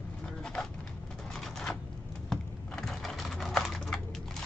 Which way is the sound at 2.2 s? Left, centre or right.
Centre.